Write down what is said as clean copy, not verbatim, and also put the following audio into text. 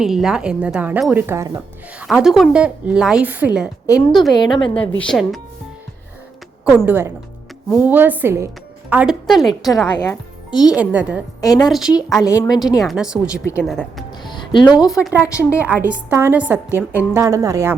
ഇല്ല എന്നതാണ് ഒരു കാരണം. അതുകൊണ്ട് ലൈഫിൽ എന്തു വേണമെന്ന വിഷൻ കൊണ്ടുവരണം. മൂവേഴ്സിലെ അടുത്ത ലെറ്ററായ ഇ എന്നത് എനർജി അലൈൻമെൻറ്റിനെയാണ് സൂചിപ്പിക്കുന്നത്. ലോ ഓഫ് അട്രാക്ഷന്റെ അടിസ്ഥാന സത്യം എന്താണെന്നറിയാമോ?